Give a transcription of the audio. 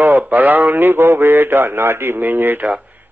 paraṃ nikubbetha, nātimaññetha